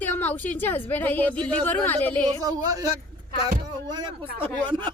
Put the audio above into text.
त्या मावशींचे हस्बंड आहे, हे दिल्लीवरून आलेले. हुआ या काका हुआ या कुछ हुआ ना.